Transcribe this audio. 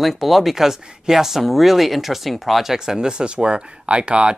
Link below because he has some really interesting projects, and this is where I got